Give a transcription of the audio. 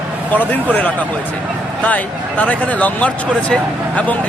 পরাধীন করে রাখা হয়েছে। তাই তারা এখানে লং মার্চ করেছে এবং।